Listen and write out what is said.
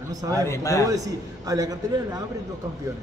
No sabemos. Porque vos decís, a la cartelera la abren dos campeones.